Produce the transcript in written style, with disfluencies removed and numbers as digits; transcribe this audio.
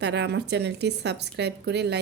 তারা আমার চ্যানেলটি সাবস্ক্রাইব করে লাইক।